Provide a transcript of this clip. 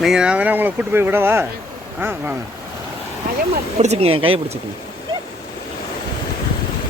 நீங்கள் நான் வேணா உங்களை கூப்பிட்டு போய் விடவா? ஆ வாங்க, பிடிச்சிக்கங்க, என் கையை பிடிச்சிக்கங்க.